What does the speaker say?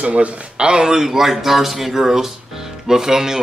Listen. I don't really like dark skinned girls, but feel me?